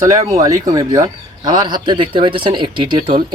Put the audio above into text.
আসসালামু আলাইকুম এভরিওয়ান, আমার হাতে দেখতে পাইতেছেন একটি ডেটল।